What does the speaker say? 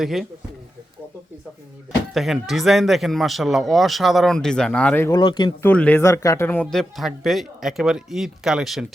দেখি, দেখেন ডিজাইন দেখেন, মাশাআল্লাহ অসাধারণ ডিজাইন। আর এগুলো কিন্তু লেজার কাটের মধ্যে থাকবে, একেবারে ঈদ কালেকশন।